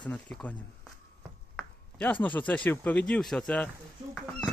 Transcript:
На такі коні. Ясно, що це ще впереді все, це.